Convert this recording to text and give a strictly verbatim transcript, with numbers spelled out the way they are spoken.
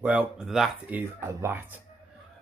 Well, that is that.